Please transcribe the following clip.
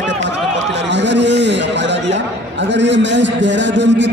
अगर ये मैच देहरादून की।